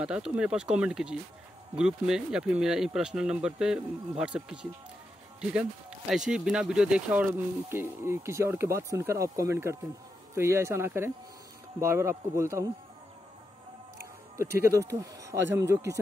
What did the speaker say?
आता है तो मेरे पास कमेंट कीजिए ग्रुप में या फिर मेरा पर्सनल नंबर पे व्हाट्सएप कीजिए, ठीक है। ऐसे ही बिना वीडियो देखे और किसी और के बात सुनकर आप कमेंट करते हैं, तो ये ऐसा ना करें, बार बार आपको बोलता हूँ। तो ठीक है दोस्तों, आज हम जो क्वेश्चन